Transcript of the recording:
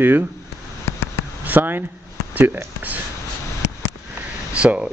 2 sine 2x. So